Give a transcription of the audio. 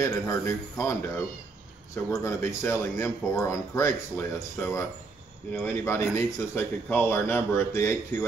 In her new condo. So we're going to be selling them for her on Craigslist. So, you know, anybody needs us, they could call our number at the